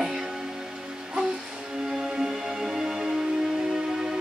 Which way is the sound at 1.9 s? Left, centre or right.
Centre.